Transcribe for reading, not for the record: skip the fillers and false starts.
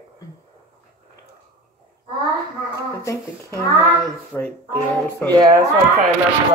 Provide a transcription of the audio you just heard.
I think the camera is right there. So Yeah, that's why I'm trying not to.